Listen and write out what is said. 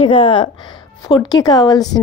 ఇక ఫుడ్కి కావాల్సిన.